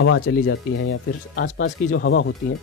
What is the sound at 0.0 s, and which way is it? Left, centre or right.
Speech, left.